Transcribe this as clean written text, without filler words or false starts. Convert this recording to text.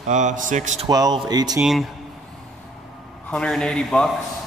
6, 12, 18, 180 bucks.